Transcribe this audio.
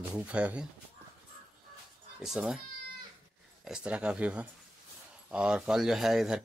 धूप है अभी इस समय, इस तरह का व्यू है। और कल जो है इधर।